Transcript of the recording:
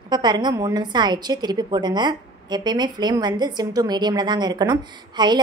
இப்போ பாருங்கள், 3 நிமிஷம் ஆயிடுச்சு. திருப்பி போடுங்க. எப்பயுமே ஃப்ளேம் வந்து சிம் டு மீடியமில் தாங்க இருக்கணும். ஹையில்.